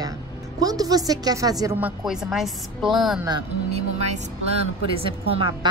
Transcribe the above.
Quando você quer fazer uma coisa mais plana, um mimo mais plano, por exemplo, com uma